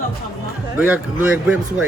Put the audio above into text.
No jak byłem, słuchaj,